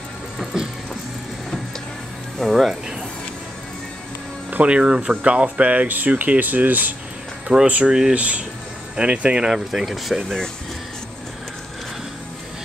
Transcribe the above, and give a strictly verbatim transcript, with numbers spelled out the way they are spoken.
All right. Plenty of room for golf bags, suitcases, groceries, anything and everything can fit in there.